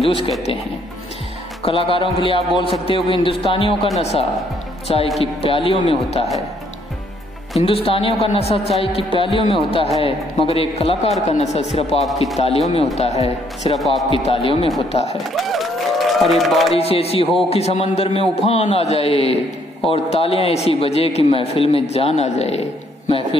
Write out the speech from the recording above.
कंजूस कहते हैं। कलाकारों के लिए आप बोल सकते हो कि हिंदुस्तानियों का नशा चाय की प्यालियों में होता है। हिंदुस्तानियों का नशा चाय की प्यालियों में होता है, मगर एक कलाकार का नशा सिर्फ आपकी तालियों में होता है, सिर्फ आपकी तालियों में होता है। अरे बारिश ऐसी हो कि समंदर में उफान आ जाए और तालियां ऐसी बजे कि महफिल में जान आ जाए, महफिल।